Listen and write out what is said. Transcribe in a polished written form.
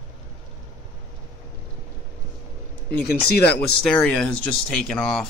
And you can see that wisteria has just taken off.